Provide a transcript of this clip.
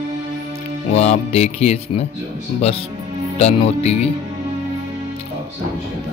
वह आप देखिए इसमें बस टर्न होती हुई।